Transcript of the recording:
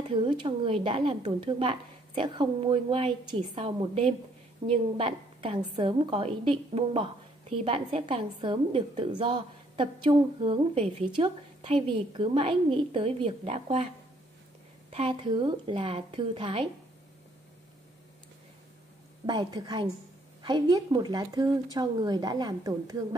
Thứ cho người đã làm tổn thương bạn sẽ không nguôi ngoai chỉ sau một đêm, nhưng bạn càng sớm có ý định buông bỏ thì bạn sẽ càng sớm được tự do, tập trung hướng về phía trước thay vì cứ mãi nghĩ tới việc đã qua. Tha thứ là thư thái. Bài thực hành: hãy viết một lá thư cho người đã làm tổn thương bạn.